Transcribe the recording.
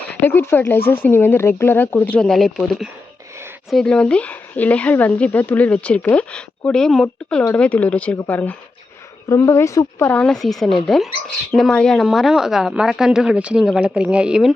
Liquid fertilisers இனி வந்து ரெகுலராக கொடுத்துட்டு வந்தாலே போதும். ஸோ இதில் வந்து இலைகள் வந்து இப்போ துளிர் வச்சுருக்கு, கூடயே மொட்டுக்களோடவே துளிர் வச்சுருக்கு பாருங்கள். ரொம்பவே சூப்பரான சீசன் இது. இந்த மாதிரியான மரக்கன்றுகள் வச்சு நீங்கள் வளர்க்குறீங்க, ஈவன்.